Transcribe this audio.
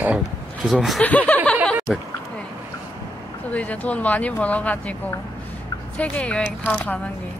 아, 죄송합니다. 네. 네. 저도 이제 돈 많이 벌어가지고 세계 여행 다 가는 게.